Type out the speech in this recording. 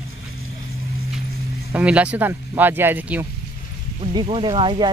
तो मिलास्यूं थाने, बाजी आज क्यों। उड्डी को देखा आई जाए।